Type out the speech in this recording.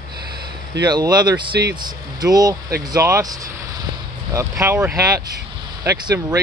You got leather seats, dual exhaust, power hatch, XM.